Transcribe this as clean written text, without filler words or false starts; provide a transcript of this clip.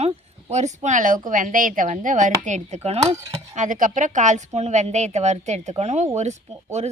ஒரு ஸ்பூன் அளவுக்கு வெந்தயத்தை வந்து வறுத்து எடுத்துக்கணும். அதுக்கப்புறம் 1/4 ஸ்பூன் வெந்தயத்தை வறுத்து எடுத்துக்கணும். ஒரு